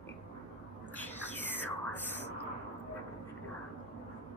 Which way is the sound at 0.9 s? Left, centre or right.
Centre.